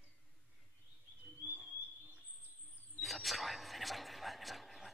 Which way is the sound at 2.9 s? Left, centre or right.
Centre.